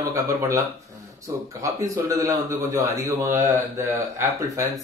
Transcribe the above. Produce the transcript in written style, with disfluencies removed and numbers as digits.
நம்ம கம்பேர் பண்ணலாம். So copy சொல்றதெல்லாம் வந்து கொஞ்சம் அதிகமாக இந்த ஆப்பிள் ஃபேன்ஸ்.